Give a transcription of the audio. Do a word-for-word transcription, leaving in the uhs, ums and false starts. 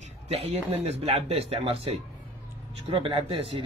تحياتنا للناس بالعباس تاع مارسي. شكرا بالعباس.